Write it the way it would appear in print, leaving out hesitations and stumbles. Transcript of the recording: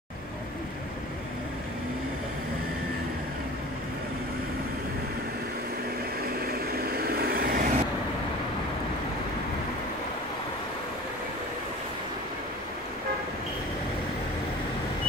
(no speech)